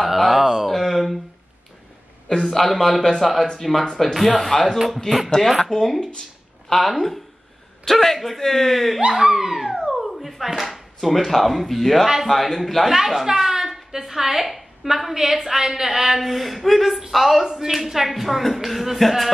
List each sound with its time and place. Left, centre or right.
0.0 s a sound: centre
2.2 s a man's voice: centre
2.5 s a woman's voice: centre
9.0 s speech: right
9.3 s dog: centre
9.8 s a woman's voice: centre
13.0 s a woman's voice: centre